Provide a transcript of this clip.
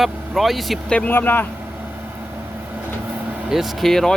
ครับ120เต็มครับนะ SK